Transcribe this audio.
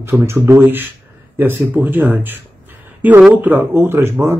Somente o 2 e assim por diante. E outras bandas.